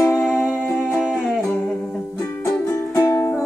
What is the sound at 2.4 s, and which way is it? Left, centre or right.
Music, left.